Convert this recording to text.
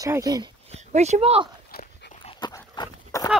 Try again. Where's your ball? Oh.